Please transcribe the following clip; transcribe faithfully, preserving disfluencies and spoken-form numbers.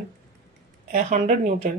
A hundred newton.